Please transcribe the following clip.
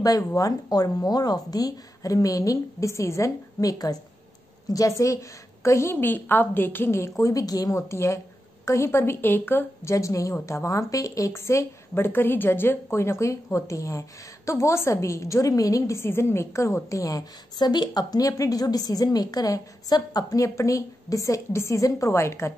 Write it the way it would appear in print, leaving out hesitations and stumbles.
By one or more of the remaining decision makers. जैसे कहीं भी आप देखेंगे कोई भी गेम होती है, कहीं पर भी एक जज नहीं होता, वहां पे एक से बढ़कर ही जज कोई ना कोई होते हैं। तो वो सभी जो remaining decision maker होते हैं, सभी अपने अपने जो डिसीजन मेकर है, सब अपने अपने डिसीजन प्रोवाइड करते।